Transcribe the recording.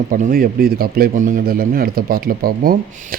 பண்ணணும், எப்படி இதுக்கு அப்ளை பண்ணுங்கிறது எல்லாமே அடுத்த பார்ட்டில் பார்ப்போம்.